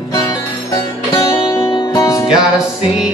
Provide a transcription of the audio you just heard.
'Cause I gotta see.